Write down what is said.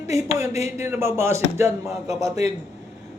Hindi po, hindi nababase dyan, mga kapatid.